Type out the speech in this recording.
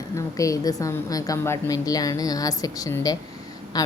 നമുക്ക് ഏത് കമ്പാർട്ട്മെൻറ്റിലാണ് ആ സെക്ഷന്റെ.